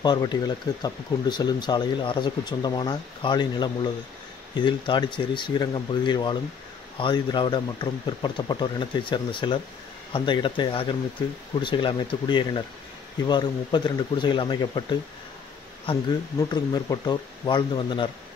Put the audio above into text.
உப்பார்பட்டி விலக்கு தப்புக்குண்டு செல்லும் சாலையில் அரசுக்கு சொந்தமான காலி நிலம் உள்ளது. இதில் தாடிச்சேரி ஸ்ரீரங்கம் பகுதியில் வாழும் ஆதி திராவிட மற்றும் பிற்படுத்தப்பட்டோர் இனத்தைச் சேர்ந்த சிலர் அந்த இடத்தை ஆக்கிரமித்து குடிசைகள் அமைத்து குடியேறினர். இவ்வாறு 32 குடிசைகள் அமைக்கப்பட்டு அங்கு 100க்கும் மேற்பட்டோர் வாழ்ந்து வந்தனர்.